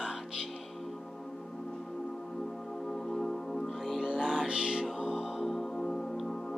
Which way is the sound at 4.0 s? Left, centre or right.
Centre.